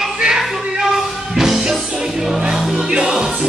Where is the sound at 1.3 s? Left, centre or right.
Centre.